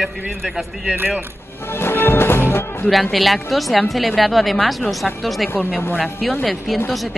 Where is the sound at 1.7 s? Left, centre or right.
Left.